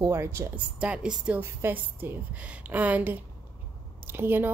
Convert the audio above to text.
Gorgeous. That is still festive. And